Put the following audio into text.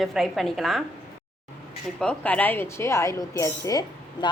Fry பண்ணிக்கலாம். இப்போது கடாய் வச்சு ஆயில் ஊற்றியாச்சு. இந்த